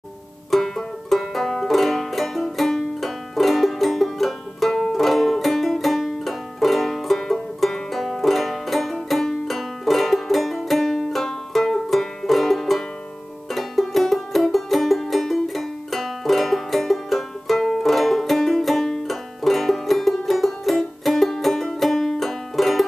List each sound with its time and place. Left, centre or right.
0.5 s banjo: centre
4.9 s music: centre